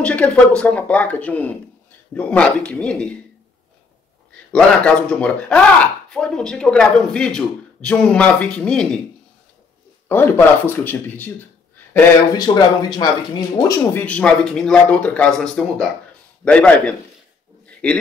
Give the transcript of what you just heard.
Dia que ele foi buscar uma placa de um Mavic Mini, lá na casa onde eu morava. Ah! Foi num dia que eu gravei um vídeo de um Mavic Mini. Olha o parafuso que eu tinha perdido. É, o vídeo que eu gravei um vídeo de Mavic Mini, o último vídeo de Mavic Mini lá da outra casa antes de eu mudar. Daí vai vendo. Ele